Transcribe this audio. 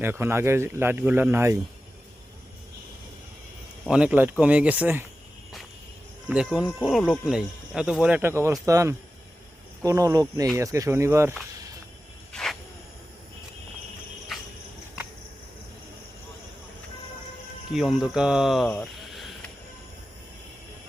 এখন আগের লাইটগুলো নাই, অনেক লাইট কমে গেছে। দেখুন কোনো লোক নেই, এত বড় একটা কবরস্থান, কোনো লোক নেই। আজকে শনিবার। কি অন্ধকার।